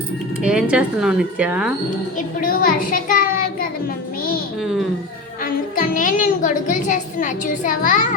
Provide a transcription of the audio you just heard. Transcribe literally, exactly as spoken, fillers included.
ఏం చేస్తున్నావు నిత్య? ఇప్పుడు వర్షాకాలం కదా మమ్మీ, ఉమ్. అందుకనే నేను గొడుగులు చేస్తున్నా, చూసావా?